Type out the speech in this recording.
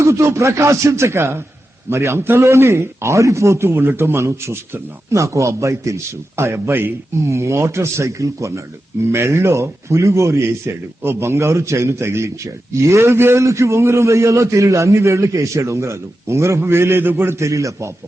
వెలుగుతూ ప్రకాశించక మరి అంతలోనే ఆరిపోతూ ఉండటం మనం చూస్తున్నాం. నాకు అబ్బాయి తెలుసు. ఆ అబ్బాయి మోటార్ సైకిల్ కొన్నాడు. మెళ్ళో పులిగోరు వేశాడు, ఓ బంగారు చైను తగిలించాడు. ఏ వేలుకి ఉంగరం వేయాలో తెలియదు, అన్ని వేళ్ళకి వేసాడు ఉంగరాలు. ఉంగరపు వేలేదో కూడా తెలియలే పాపం.